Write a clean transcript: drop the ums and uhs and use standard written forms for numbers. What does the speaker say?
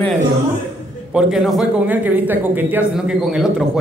Medio. Porque no fue con él que viniste a coquetear, sino que con el otro juez.